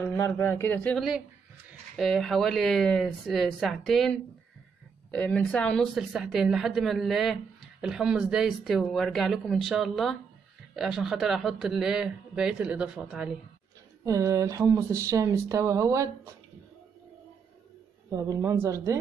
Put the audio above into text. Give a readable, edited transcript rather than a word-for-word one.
النار بقى كده تغلي حوالي ساعتين، من ساعة ونص لساعتين لحد ما الحمص ده يستوي، وارجع لكم ان شاء الله عشان خاطر أحط بقية الاضافات عليه. الحمص الشامي استوى اهوت بالمنظر ده.